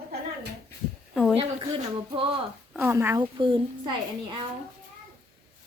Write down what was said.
โอ้ย ยามกลางคืนน่ะบ่พอ ออกมาหกพื้น ใส่อันนี้เอา